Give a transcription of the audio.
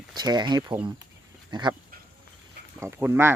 แชร์ให้ผม นะครับ ขอบคุณมาก